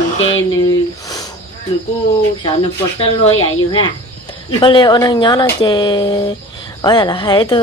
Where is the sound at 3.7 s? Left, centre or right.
Centre.